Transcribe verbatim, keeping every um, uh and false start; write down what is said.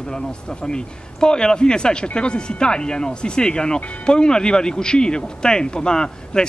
Della nostra famiglia. Poi alla fine, sai, certe cose si tagliano, si segano, poi uno arriva a ricucire col tempo, ma resta.